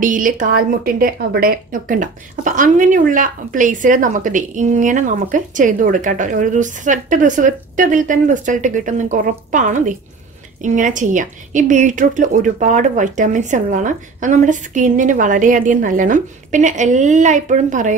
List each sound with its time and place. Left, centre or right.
0.0 s speech: right